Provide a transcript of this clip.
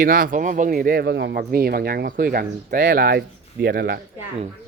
เนาะผมมาเบิ่งนี่เด้เบิ่งเอามักมีบางอย่างมาคุยกัน แต่หลายเดือนนั่นล่ะ จ้ะ